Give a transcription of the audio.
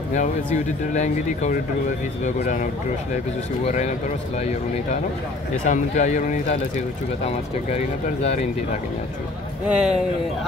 ያው እዚህ ውድድር ላይ እንግዲህ ከውድድሩ በፊት በጎዳና ውድድሮች ላይ ብዙ ሲወራ የነበረው ስለ አየር ሁኔታ ነው። የሳምንቱ የአየር ሁኔታ ለሴቶቹ በጣም አስቸጋሪ ነበር። ዛሬ እንዴት አገኛችሁ?